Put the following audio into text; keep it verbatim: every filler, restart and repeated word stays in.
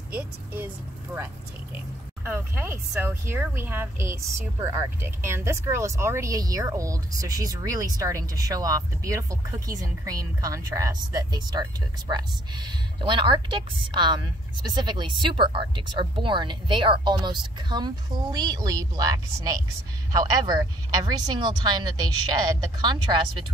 It is breathtaking. Okay, so here we have a super Arctic, and this girl is already a year old, so she's really starting to show off the beautiful cookies and cream contrast that they start to express. So when Arctics, um, specifically super Arctics, are born, they are almost completely black snakes. However, every single time that they shed, the contrast between